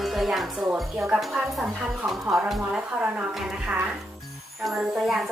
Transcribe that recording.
ตัวอย่างโจทย์เกี่ยวกับความสัมพันธ์ของหรมและครนกันนะคะ เรามาดูตัวอย่าง